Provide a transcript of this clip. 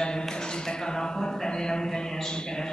Velünk kezditek a napot, remélem, ugyanilyen sikeres.